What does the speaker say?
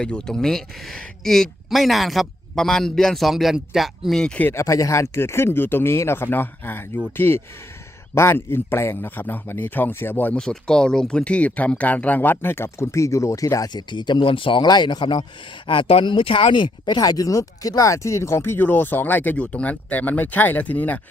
อยู่ตรงนี้ อีกไม่นานครับประมาณเดือน 2 เดือนจะมีเขตอภัยทานเกิดขึ้นอยู่ตรงนี้นะครับเนาะอยู่ที่ บ้านอินแปลงนะครับเนาะวันนี้ช่องเสียบอยมุสุดก็ลงพื้นที่ทำการรังวัดให้กับคุณพี่ยูโรธิดาเศรษฐีจำนวน 2 ไร่นะครับเนาะ ตอนมื้อเช้านี่ไปถ่ายอยู่ตรงนู้นคิดว่าที่ดินของพี่ยูโร2ไร่จะอยู่ตรงนั้น แต่มันไม่ใช่แล้วทีนี้นะ